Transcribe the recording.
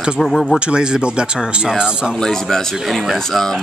Because we're too lazy to build decks ourselves. Yeah, I'm a lazy bastard. Anyways,